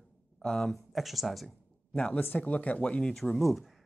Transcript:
exercising. Now, let's take a look at what you need to remove.